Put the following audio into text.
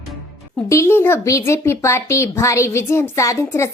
ఢిల్లీలో BJP party భారీ విజయం సాధించిన.